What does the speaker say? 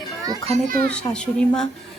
ওখানে তো ওর শাশুড়ি মা।